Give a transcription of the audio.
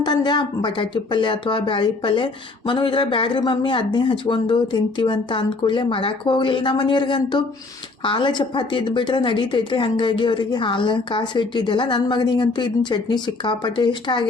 ಅಂತಂದೆ ಬಟಾಟಿ ಪಲ್ಯ ಅಥವಾ ಬ್ಯಾಳಿ ಪಲ್ಯ. ಮನು ಇದ್ರೆ ಬ್ಯಾಡ್ರಿ ಮಮ್ಮಿ, ಅದನ್ನೇ ಹಚ್ಕೊಂಡು ತಿಂತೀವಂತ ಅಂದ್ಕೂಡಲೇ ಮಾಡಕ್ಕೆ ಹೋಗಲಿಲ್ಲ. ನಮ್ಮ ಮನೆಯವ್ರಿಗಂತೂ ಹಾಲು ಚಪಾತಿ ಇದ್ಬಿಟ್ರೆ ನಡೀತೈತ್ರಿ. ಹಾಗಾಗಿ ಅವರಿಗೆ ಹಾಲು ಕಾಸು ಇಟ್ಟಿದ್ದೆಲ್ಲ. ನನ್ನ ಮಗನಿಗಂತೂ ಇದನ್ನ ಚಟ್ನಿ ಸಿಕ್ಕಾಪಟ್ಟೆ ಇಷ್ಟ.